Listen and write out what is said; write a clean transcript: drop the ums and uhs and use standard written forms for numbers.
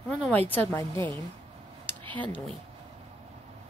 I don't know why it said my name. Henry.